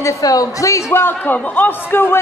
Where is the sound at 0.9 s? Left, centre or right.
Left.